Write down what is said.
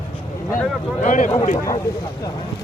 ત્રણે બુગડી.